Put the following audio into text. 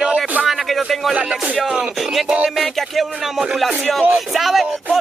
De pana que yo tengo la lección. Y entiéndeme que aquí es una modulación, ¿sabes?